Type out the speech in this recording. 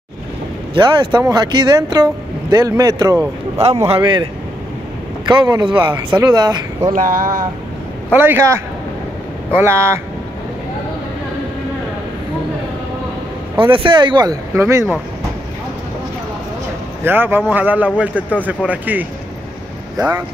Ya estamos aquí dentro del metro. Vamos a ver cómo nos va. Saluda. Hola. Hola, hija. Hola. Donde sea igual, lo mismo. Ya vamos a dar la vuelta entonces por aquí. Ya.